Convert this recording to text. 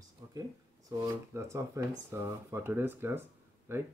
Okay, so that's all friends for today's class, right?